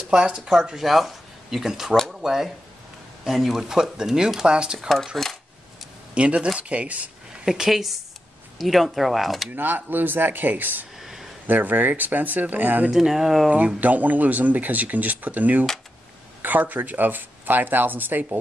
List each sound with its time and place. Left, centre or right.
0.1 s speech: centre
4.7 s speech: centre
6.1 s speech: right
7.4 s speech: centre
9.5 s speech: right
11.0 s a sound: centre
11.4 s speech: right
12.9 s speech: centre
13.5 s speech: right